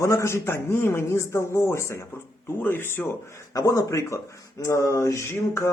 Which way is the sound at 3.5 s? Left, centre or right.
Left.